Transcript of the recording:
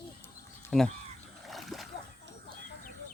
എന്നാ?